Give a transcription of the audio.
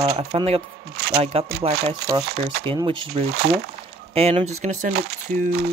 I finally got the Black Ice Frostbear skin, which is really cool. And I'm just gonna send it to